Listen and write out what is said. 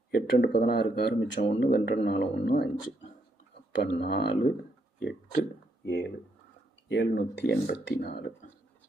8 2 16க்கு 6 மிச்சம் 1, 2 2 4 1 5. அப்போ 4 8 7, 784.